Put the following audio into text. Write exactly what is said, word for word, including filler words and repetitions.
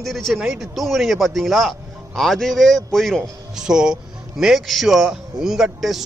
எந்திரிச்சு நைட்டு தூங்குறீங்க பார்த்தீங்களா, அதுவே போயிடும். So make sure உங்கள் டெஸ்ட்.